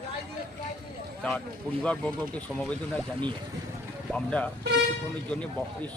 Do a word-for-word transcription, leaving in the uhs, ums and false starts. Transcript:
তার পরিবারবর্গকে সমবেদনা জানিয়ে আমরা কিছুক্ষণের জন্য বক্তৃ।